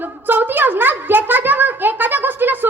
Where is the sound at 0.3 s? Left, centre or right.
Right.